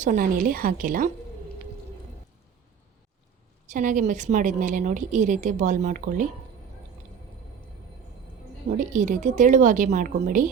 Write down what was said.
So ನಾನಿಲ್ಲಿ ಹಾಕಿಲ್ಲ. ಚೆನ್ನಾಗಿ ಮಿಕ್ಸ್ ಮಾಡಿದ ಮೇಲೆ ನೋಡಿ, ಈ ರೀತಿ ಬಾಲ್ ಮಾಡ್ಕೊಳ್ಳಿ. ನೋಡಿ, ಈ ರೀತಿ ತೆಳುವಾಗಿ ಮಾಡ್ಕೊಂಬಿಡಿ.